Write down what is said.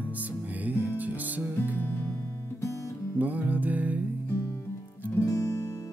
Ensamhet, jag söker bara dig.